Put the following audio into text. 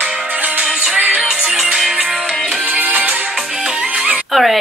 Alright,